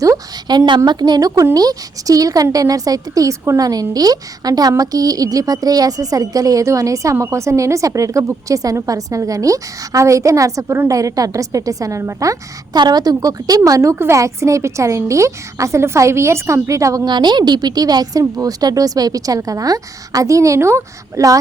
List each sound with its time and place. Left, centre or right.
0.4 s a woman's voice: right
1.5 s a woman's voice: right
3.6 s a woman's voice: right
12.7 s a woman's voice: right
13.1 s a woman's voice: right
14.1 s a woman's voice: right
17.1 s a woman's voice: right